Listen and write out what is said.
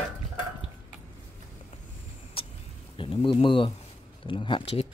Để nó mưa mưa, tôi đang hạn chế.